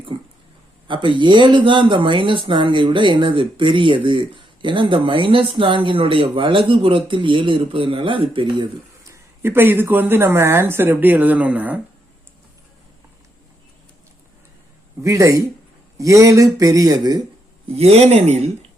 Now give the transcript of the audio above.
அப்ப 7 தான் இந்த -4 விட என்னது பெரியது. ஏன்னா இந்த -4 வலது புறத்தில் 7 இருப்பதனால அது பெரியது. இப்ப இதுக்கு வந்து நம்ம ஆன்சர் எப்படி எழுதணும்னா, விடை 7 பெரியது, ஏனெனில்.